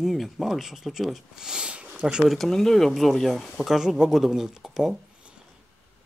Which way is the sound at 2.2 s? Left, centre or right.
Centre.